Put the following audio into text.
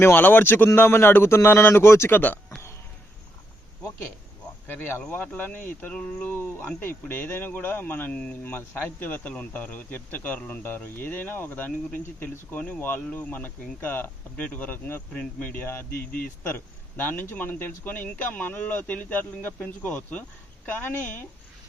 మేము అలవర్చుకుందామని అడుగుతున్నానని అనుకోవచ్చు కదా. ఓకే, ఒకరి అలవాట్లని ఇతరులు అంటే ఇప్పుడు ఏదైనా కూడా మన సాహిత్యవేత్తలు ఉంటారు, చరిత్రకారులు ఉంటారు. ఏదైనా ఒక దాని గురించి తెలుసుకొని వాళ్ళు మనకు ఇంకా అప్డేట్ పరంగా ప్రింట్ మీడియా అది ఇది ఇస్తారు. దాని నుంచి మనం తెలుసుకొని ఇంకా మనలో తెలివితేటలు ఇంకా పెంచుకోవచ్చు. కానీ.